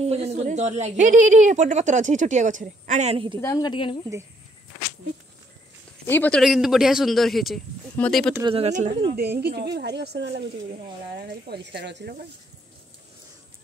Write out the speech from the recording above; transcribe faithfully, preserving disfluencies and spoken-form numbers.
ସୁନ୍ଦର ଲାଗିବ। ଏଇଠି ଏଇଠି ଏପଟେ ପତ୍ର ଅଛି, ଛୋଟିଆ ଗଛରେ। ଆଣେ ଆଣେ, ହେଇଠି। ଯାଉନୁ କାଟିକି ଆଣିବୁ। ଦେ। ଏଇ ପତ୍ରଟା କିନ୍ତୁ ବଢିଆ ସୁନ୍ଦର ହେଇଛି। ମତେ ଏଇ ପତ୍ରଟା ଦରକାର ଥିଲା। ଡେଇଁକି ଯିବି, ଭାରି ଅସନା ଲାଗୁଛି। ଭାରି ପରିଷ୍କାର ଅଛି ଲୋକ।